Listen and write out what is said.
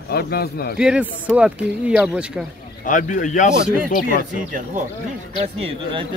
Однозначно. Перец сладкий и яблочко. Яблочко 100%. Едят. Вот, видишь, краснеют уже.